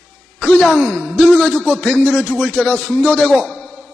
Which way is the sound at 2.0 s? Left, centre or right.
Left.